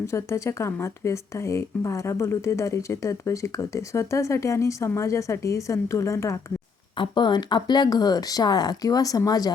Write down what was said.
स्वतःच्या कामात व्यस्त आहे. 12 बलुतेदारीचे तत्व शिकवते. स्वतःसाठी आणि समाजासाठी संतुलन राखणे. आपण आपल्या घर, शाळा किंवा समाजात.